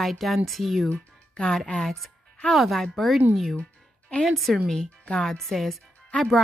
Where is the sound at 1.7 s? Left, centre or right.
Left.